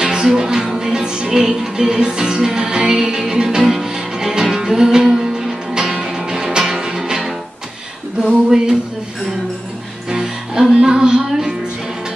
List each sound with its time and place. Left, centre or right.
0.0 s music: centre
8.5 s a sound: centre
10.0 s music: centre